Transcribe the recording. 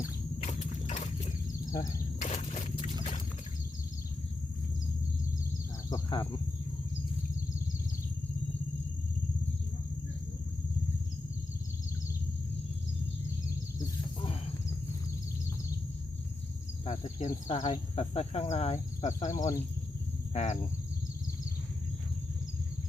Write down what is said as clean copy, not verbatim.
ปลาก็ขำ ป๋าตะเพียนทราย ป๋าสร้อยข้างลาย ป๋าสร้อยมน อ่าน